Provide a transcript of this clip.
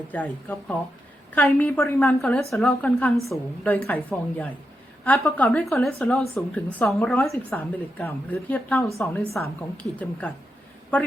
ใจก็เพราะไข่มีปริมาณคอเลสเตอรอลค่อนข้างสูง โดยไข่ฟองใหญ่ อาจประกอบด้วยคอเลสเตอรอลสูงถึง 213 มิลลิกรัม หรือเทียบเท่า 2 ใน 3 ของขีดจำกัด